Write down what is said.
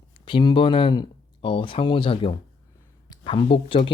빈번한 상호작용, 반복적인.